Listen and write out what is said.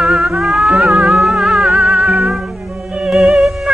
(no speech)